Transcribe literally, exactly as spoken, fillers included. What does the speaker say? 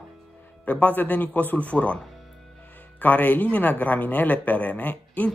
pe bază de nicosulfuron, care elimină gramineele perene,